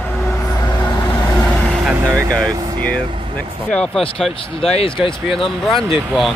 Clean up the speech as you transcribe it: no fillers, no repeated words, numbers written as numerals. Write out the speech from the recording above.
And there it goes. See you next one. Yeah, our first coach today is going to be an unbranded one.